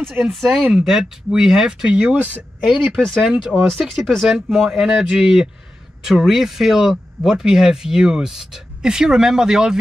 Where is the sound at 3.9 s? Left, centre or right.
Centre.